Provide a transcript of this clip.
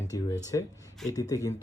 রয়েছে, এটিতে কিন্তু।